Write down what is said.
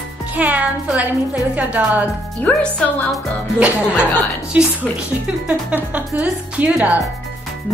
Cam, for letting me play with your dog. You are so welcome. Look at Oh my god. She's so cute. Who's cuter?